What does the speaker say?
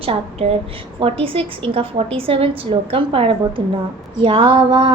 Chapter 46 ఇంకా 47 శ్లోకం పాడబోతున్నా. యావా.